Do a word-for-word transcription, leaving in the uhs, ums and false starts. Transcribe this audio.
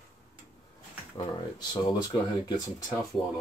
All right, so let's go ahead and get some Teflon.